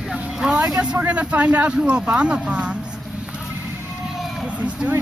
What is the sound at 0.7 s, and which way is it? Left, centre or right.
Speech, centre.